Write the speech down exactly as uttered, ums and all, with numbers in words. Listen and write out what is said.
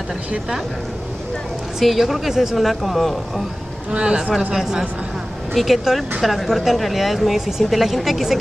Tarjeta. Sí, yo creo que esa es una como oh, muy Una de las cosas fuerte así. Más, ajá. Y que todo el transporte en realidad es muy eficiente. La gente aquí se